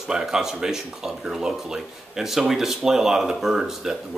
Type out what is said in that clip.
By a conservation club here locally. And so we display a lot of the birds that